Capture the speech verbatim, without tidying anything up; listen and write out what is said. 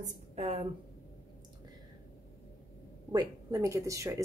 Um, wait, let me get this straight.